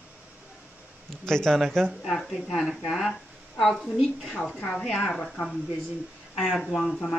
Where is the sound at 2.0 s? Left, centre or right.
Centre.